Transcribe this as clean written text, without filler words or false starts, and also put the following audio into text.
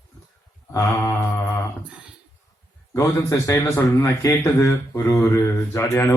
Gautham sir ஸ்டைலில் சொல்லணும்னா, நான் கேட்டது ஒரு ஜாலியான.